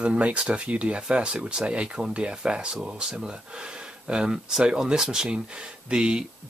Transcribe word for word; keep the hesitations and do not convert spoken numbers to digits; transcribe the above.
Than make stuff U D F S, it would say Acorn D F S or similar. Um, so on this machine, the